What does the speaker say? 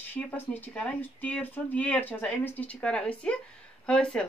شیٖپَس نِش چھِ کَران، یُس تیٖر سُنٛد ییر چھُ آسان، أمِس نِش چھِ کَران أسۍ یہِ حٲصِل۔